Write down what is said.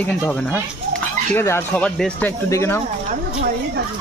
কিনতে হবে না, হ্যাঁ ঠিক আছে। আর সবার ড্রেসটা একটু দেখে নাও।